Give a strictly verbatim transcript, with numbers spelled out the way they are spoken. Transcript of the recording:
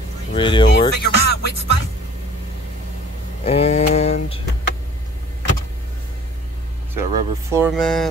Radio works. And it's got rubber floor mat.